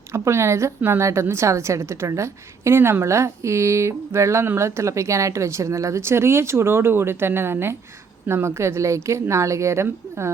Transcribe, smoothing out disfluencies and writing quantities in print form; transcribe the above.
അപ്പോൾ ഞാനിത് നന്നായിട്ടൊന്ന് ചതച്ചെടുത്തിട്ടുണ്ട്. ഇനി നമ്മൾ ഈ വെള്ളം നമ്മൾ തിളപ്പിക്കാനായിട്ട് വെച്ചിരുന്നല്ലോ, അത് ചെറിയ ചൂടോടുകൂടി തന്നെ നമുക്ക് ഇതിലേക്ക് നാളികേരം